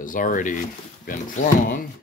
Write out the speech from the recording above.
Has already been flown.